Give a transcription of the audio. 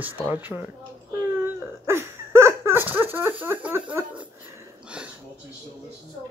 Star Trek.